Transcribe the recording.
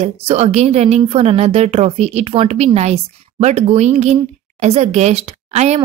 So again running for another trophy, it won't be nice. But going in as a guest, I am